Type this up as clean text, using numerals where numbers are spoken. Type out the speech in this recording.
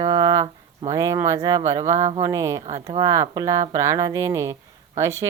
म्हणे मज बरवा होणे अथवा आपुला प्राण देणे असे.